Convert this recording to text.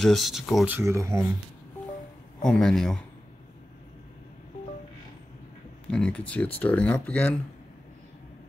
Just go to the home menu, and you can see it starting up again.